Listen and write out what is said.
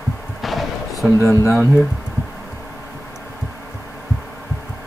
Some done down here.